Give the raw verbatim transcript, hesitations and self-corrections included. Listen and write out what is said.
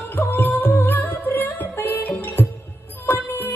หัวพระปิ่น มณี